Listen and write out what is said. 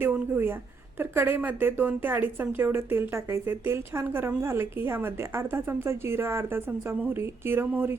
देऊन घेऊया. तर कढईमध्ये 2 ते 2.5 चमचे एवढं तेल टाकायचे. तेल छान गरम झालं की ह्यामध्ये अर्धा चमचा जिरं, अर्धा चमचा मोहरी, जिरं मोहरी.